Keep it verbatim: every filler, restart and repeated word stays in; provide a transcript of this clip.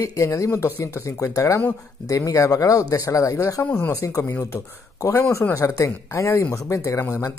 Y añadimos doscientos cincuenta gramos de miga de bacalao desalada y lo dejamos unos cinco minutos. Cogemos una sartén, añadimos veinte gramos de mantequilla.